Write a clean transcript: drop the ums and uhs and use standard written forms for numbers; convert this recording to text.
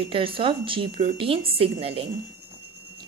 Of G protein signaling.